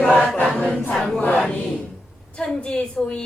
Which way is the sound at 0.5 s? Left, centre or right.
Left.